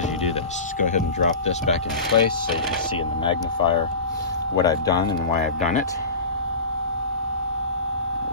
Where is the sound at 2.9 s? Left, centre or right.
Centre.